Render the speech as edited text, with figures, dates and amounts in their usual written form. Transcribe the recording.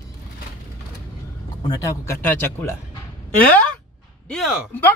Unataka kukataa chakula? Eh? Ndio. Mpaka.